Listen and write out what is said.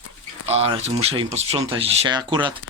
Ale tu muszę im posprzątać dzisiaj akurat.